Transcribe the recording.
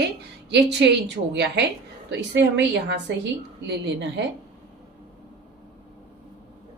ये 6 इंच हो गया है, तो इसे हमें यहाँ से ही ले लेना है।